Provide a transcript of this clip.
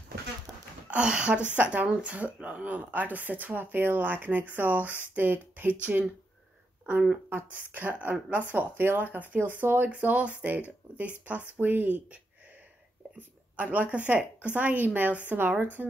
I just sat down and I just said to her, I feel like an exhausted pigeon. And I just can't, that's what I feel like. I feel so exhausted this past week. Like I said, because I emailed Samaritans.